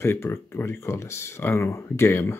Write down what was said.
Paper, what do you call this? I don't know, game.